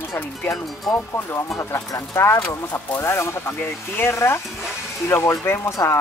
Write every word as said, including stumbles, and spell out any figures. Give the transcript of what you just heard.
Vamos a limpiarlo un poco, lo vamos a trasplantar, lo vamos a podar, lo vamos a cambiar de tierra y lo volvemos a